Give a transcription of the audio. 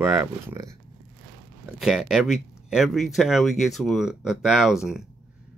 Subscribers, man. Okay, every time we get to 1,000.